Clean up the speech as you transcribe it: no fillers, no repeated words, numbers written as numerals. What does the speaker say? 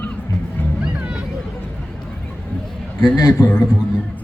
ഗംഗ ഇപ്പോൾ എവിടെ പോകുന്നു?